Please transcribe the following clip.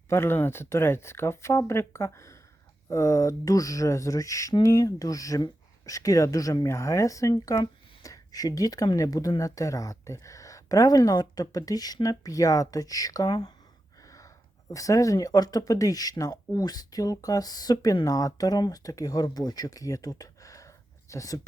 Перлина — це турецька фабрика. Дуже зручні, шкіра дуже м'ягесенька, що діткам не буде натирати. Правильна ортопедична п'яточка. Всередині ортопедична устілка з супінатором. Ось такий горбочок є тут. Це.